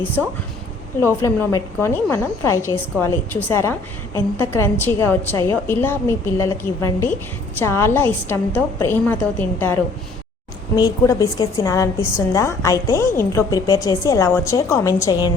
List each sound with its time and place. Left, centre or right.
1.0 s a woman's voice: centre
10.8 s a woman's voice: centre